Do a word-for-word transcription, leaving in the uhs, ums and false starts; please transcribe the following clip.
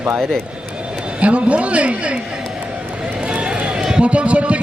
বাইরে। এবং গোল নেই। প্রথম শট থেকে।